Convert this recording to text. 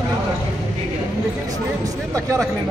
लेकिन इसने तकिया रख लेना।